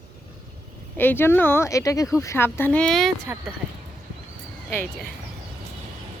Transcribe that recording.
এই জন্য এটাকে খুব সাবধানে ছাড়তে হয়। এই যে।